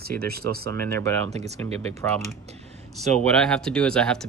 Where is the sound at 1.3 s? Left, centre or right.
Right.